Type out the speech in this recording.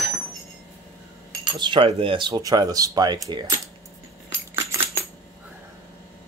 Let's try this. We'll try the spike here.